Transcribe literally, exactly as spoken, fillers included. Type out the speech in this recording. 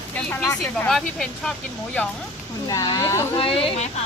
พี่สิทธิ์บอกว่าพี่เพนชอบกินหมูหยอง คุณนะ ถูกไหมคะ